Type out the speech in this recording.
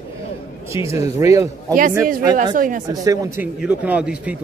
Jesus is real. Yes, he is real. I saw him yesterday. And say one thing, you look at all these people.